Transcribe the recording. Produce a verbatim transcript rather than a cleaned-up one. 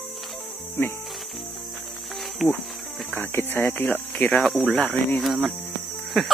Nih. Uh, kaget saya kira, kira ular ini teman-teman.